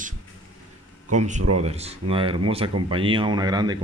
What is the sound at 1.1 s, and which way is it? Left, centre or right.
Speech, right.